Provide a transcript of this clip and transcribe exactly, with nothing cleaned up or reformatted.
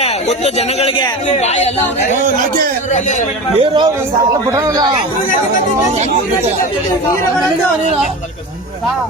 ಗೊತ್ತು ಜನಗಳಿಗೆ. ನೀರು ಬಿಡಲ್ಲ. ನೀರು.